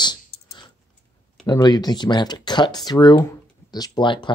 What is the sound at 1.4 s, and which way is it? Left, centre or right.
Speech, centre.